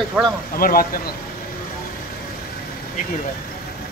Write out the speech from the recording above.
थोड़ा अमर बात करना, एक मिनट भाई।